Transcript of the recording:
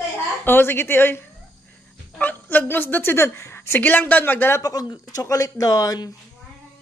Oh, sige, ti, oy. Ah, nagmusdot si Don. Sige lang, Don. Magdala pa kog chocolate, Don.